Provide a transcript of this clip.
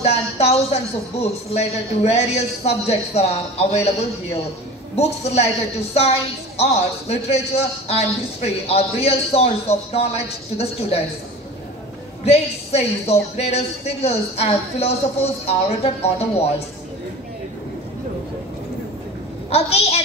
Than thousands of books related to various subjects that are available here. Books related to science, arts, literature, and history are real source of knowledge to the students. Great sayings of greatest thinkers and philosophers are written on the walls. Okay.